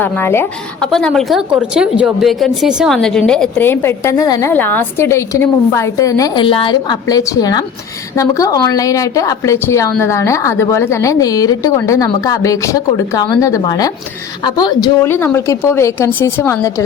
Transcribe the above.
പറഞ്ഞാൽ. അപ്പോൾ നമ്മൾക്ക് കുറച്ച് ജോബ് വേക്കൻസീസ് വന്നിട്ടുണ്ട്. എത്രയും പെട്ടെന്ന് തന്നെ ലാസ്റ്റ് ഡേറ്റിന് മുമ്പായിട്ട് തന്നെ എല്ലാവരും അപ്ലൈ ചെയ്യണം. നമുക്ക് ഓൺലൈനായിട്ട് അപ്ലൈ ചെയ്യാവുന്നതാണ്. അതുപോലെ തന്നെ നേരിട്ട് കൊണ്ട് നമുക്ക് അപേക്ഷ കൊടുക്കാവുന്നതുമാണ്. അപ്പോൾ ജോലി നമ്മൾക്കിപ്പോൾ വേക്കൻസീസ് വന്നിട്ടുള്ളത്.